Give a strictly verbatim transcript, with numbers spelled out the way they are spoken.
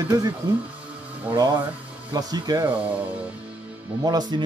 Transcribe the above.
Deux écrous, voilà, hein, classique. Hein, euh... Bon, moi là, c'est une